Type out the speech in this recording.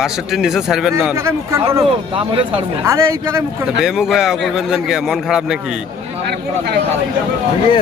62-র নিচে ছাড়বেন না। আরে এই টাকায় মুখ। বেমুখ হয়ে করবেন যেন কে, মন খারাপ নাকি?